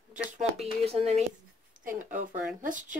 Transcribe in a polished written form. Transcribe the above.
Just won't be using anything over. And let's